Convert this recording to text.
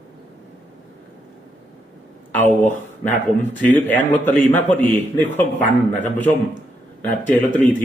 เอานะครับผมถือแผงลอตเตอรี่มาพอดีในความฝันนะท่านผู้ชมนะครับเจลอตเตอรี่